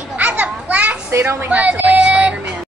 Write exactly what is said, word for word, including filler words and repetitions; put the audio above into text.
I have a black They'd only have to like Spider-Man.